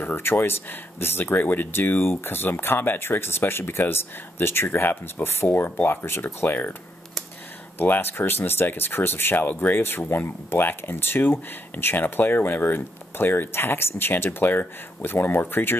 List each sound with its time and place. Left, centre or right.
0.0 s speech: left
7.8 s speech: left